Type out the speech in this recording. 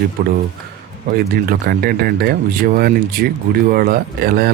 ఇప్పుడు దీంట్లో కంటెంట్ అంటే విజయవాడ నుంచి గుడివాడ ఎలా.